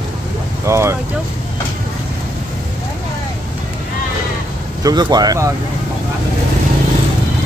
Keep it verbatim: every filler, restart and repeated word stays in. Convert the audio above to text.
Rồi. Chúc sức khỏe.